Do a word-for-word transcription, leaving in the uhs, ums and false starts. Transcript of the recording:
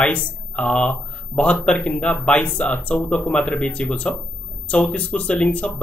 बाइस बहत्तर किन्दा बाइस चौधको मात्र बेचेको छ। चौतिसको सेलिङ छ।